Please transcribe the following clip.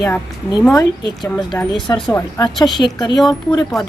आप नीम ऑयल, 1 चम्मच डालिए सरसों ऑयल। अच्छा शेक करिए और पूरे पौधे।